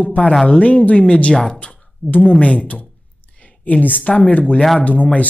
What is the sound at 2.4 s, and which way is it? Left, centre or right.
Speech, left.